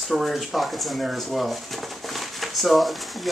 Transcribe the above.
Storage pockets in there as well. So yeah,